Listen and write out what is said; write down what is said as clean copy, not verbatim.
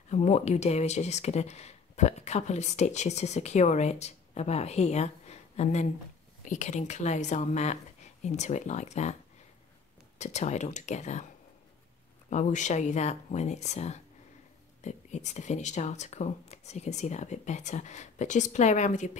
And what you do is you're just going to put a couple of stitches to secure it about here, and then you can enclose our map into it like that to tie it all together. I will show you that when it's the finished article, so you can see that a bit better. But just play around with your